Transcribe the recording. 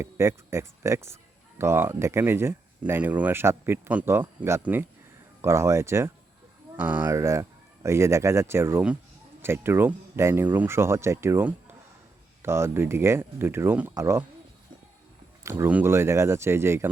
XPS. তো দেখেন এই যে ডাইনিং রুমের 7 ফিট পর্যন্ত গাঁথনি করা হয়েছে। আর এই যে দেখা যাচ্ছে রুম, 4টি room, dining room সহ 4টি রুম। তো দুই দিকে দুইটি রুম, আরও রুমগুলোই দেখা যাচ্ছে। এই যে এখানে।